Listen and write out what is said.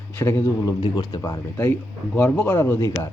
সেটা কিন্তু উপলব্ধি করতে পারবে। তাই গর্ব করার অধিকার।